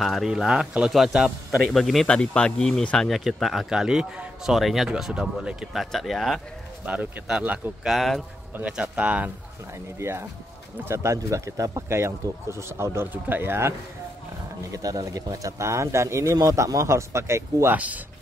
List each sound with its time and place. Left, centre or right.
0.0 s a man's voice: centre
2.0 s speech: centre
3.1 s a man's voice: centre
6.8 s speech: centre
7.8 s a man's voice: centre
8.5 s speech: centre
9.9 s speech: right
14.7 s speech: right
17.7 s speech: centre